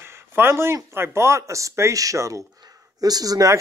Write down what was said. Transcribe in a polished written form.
Finally, I bought a space shuttle. This is an